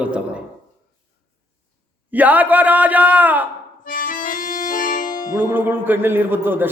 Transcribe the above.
ಅಂತವನೇ. ಯಾಕೋ ರಾಜ ಗುಳುಗುಳು ಗುಳು ಕಣ್ಣಲ್ಲಿ ನೀರು ಬಂತು.